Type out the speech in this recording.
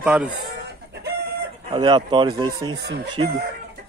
Comentários aleatórios aí sem sentido.